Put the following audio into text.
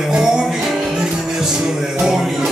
Homem. Menina sou eu. Homem.